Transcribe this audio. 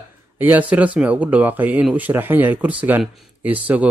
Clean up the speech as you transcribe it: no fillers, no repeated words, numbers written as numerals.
ayaa si rasmi ah ugu dhawaaqay inuu u sharaxan yahay kursigan isagoo.